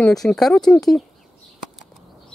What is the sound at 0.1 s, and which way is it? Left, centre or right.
Speech, centre.